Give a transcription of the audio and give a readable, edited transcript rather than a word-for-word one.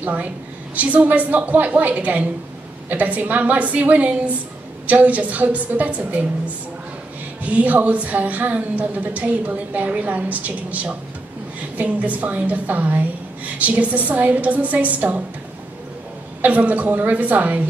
Light, she's almost not quite white again. A betting man might see winnings. Joe just hopes for better things. He holds her hand under the table in Maryland's chicken shop. Fingers find a thigh. She gives a sigh that doesn't say stop. And from the corner of his eye,